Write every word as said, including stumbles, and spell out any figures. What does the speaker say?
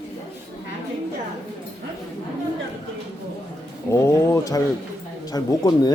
오, 잘, 잘 못 걷네.